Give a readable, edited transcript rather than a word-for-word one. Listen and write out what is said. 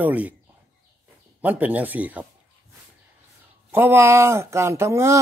ดรอลิก มันเป็นจั่งซี้ครับ เพราะว่าการทำงา